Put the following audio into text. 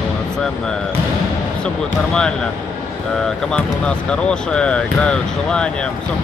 Полноценная. Все будет нормально. Команда у нас хорошая, играют с желанием. Все.